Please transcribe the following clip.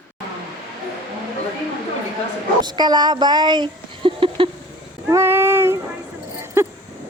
Pushkala, bye bye.